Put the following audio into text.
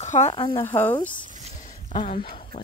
Caught on the hose. What